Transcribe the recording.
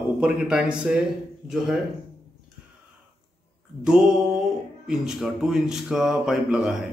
ऊपर के टैंक से जो है 2 इंच का पाइप लगा है।